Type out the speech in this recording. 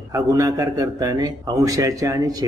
हा गुणाकार करताना अंशाच्या आणि